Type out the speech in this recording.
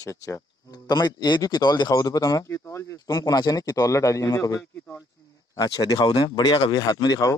अच्छा। तो मैं ये जो कितौल दिखाओ तो तुम्हें तुम कोना से नहीं कितौल डाली है कभी? अच्छा दिखाओ दे, बढ़िया कभी हाथ में दिखाओ।